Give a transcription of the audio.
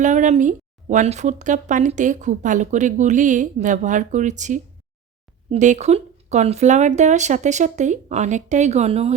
আমি 1/4 কাপ পানিতে খুব ভালো করে গুলিয়ে ব্যবহার করেছি। দেখুন, কর্নফ্লাওয়ার দেওয়ার সাথে সাথেই অনেকটাই ঘন।